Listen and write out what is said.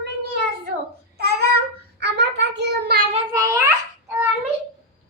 নিয়ে আসবো, তাহলে আমার পাখি মারা যায়, তো আমি।